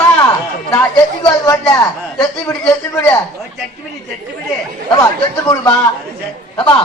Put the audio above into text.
நான் செத்து கோல் வரல. செத்து பிடி, செத்து பிடி. சட்டி பிடி, சட்டி பிடி. ஆமா, செத்து போடுமா. ஆமா.